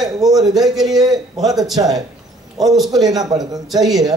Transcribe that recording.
वो हृदय के लिए बहुत अच्छा है और उसको लेना पड़ता चाहिए।